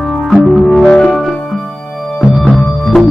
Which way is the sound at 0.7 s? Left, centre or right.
Centre.